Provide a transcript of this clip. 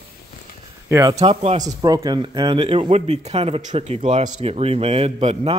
Yeah, top glass is broken, and it would be kind of a tricky glass to get remade, but not